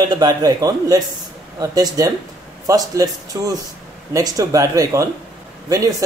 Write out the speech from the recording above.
The battery icon, let's test them. First, let's choose next to battery icon. When you